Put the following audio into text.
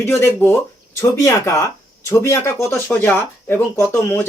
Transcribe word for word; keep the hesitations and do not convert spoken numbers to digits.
Video দেখব ছবি আঁকা। ছবি আঁকা কত সোজা এবং কত মজা।